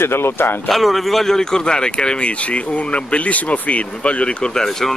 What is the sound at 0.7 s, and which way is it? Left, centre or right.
Speech, centre.